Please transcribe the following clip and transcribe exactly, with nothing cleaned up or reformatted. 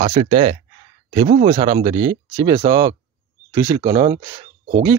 봤을 때 대부분 사람들이 집에서 드실 거는 고기.